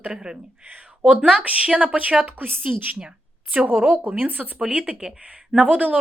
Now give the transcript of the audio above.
Гривні. Однак ще на початку січня цього року Мінсоцполітики наводило